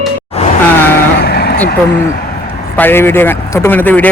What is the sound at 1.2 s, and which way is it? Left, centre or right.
Vehicle, left.